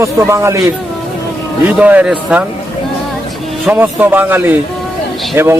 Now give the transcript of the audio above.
সমস্ত বাঙালির হৃদয়ের স্থান, সমস্ত বাঙালি এবং।